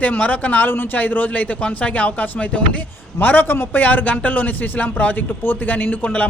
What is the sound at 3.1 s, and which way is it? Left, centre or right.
Speech, left.